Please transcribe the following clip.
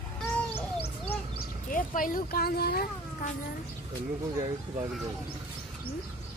ये पहलू कहाँ जाना, कहाँ जाना? को जाएगा, उसके बाद जाएगा।